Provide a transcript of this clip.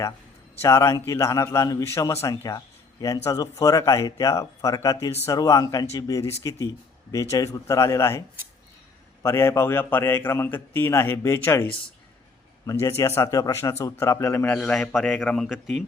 चार अंकी लहानात लहान विषम संख्या यांचा जो फरक आहे, त्या फरकातील सर्व अंकांची बेरीज किती? 42 उत्तर आलेलं आहे. पर्याय पाहूया. पर्याय क्रमांक 3 आहे 42. म्हणजेच या सातव्या प्रश्नाचं उत्तर आपल्याला मिळालेलं आहे पर्याय क्रमांक 3.